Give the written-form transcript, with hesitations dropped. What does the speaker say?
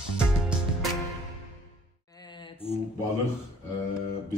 Evet. Bu balık.